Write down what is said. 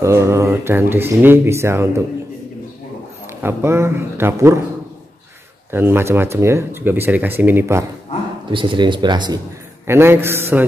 Dan di sini bisa untuk apa, dapur dan macam-macamnya, juga bisa dikasih minibar, itu bisa jadi inspirasi. Next.